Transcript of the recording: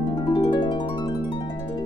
(no speech)